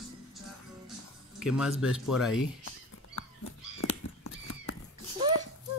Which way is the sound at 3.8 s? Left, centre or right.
Left.